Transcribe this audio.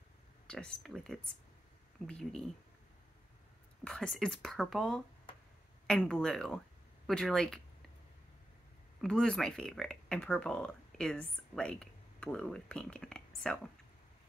Just with its beauty. Plus it's purple and blue, which are like, blue is my favorite, and purple is like blue with pink in it. So.